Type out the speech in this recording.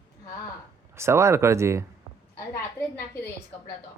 હા. સવાર કરજે. રાત્રે જ નાખી દઈશ કપડાં તો.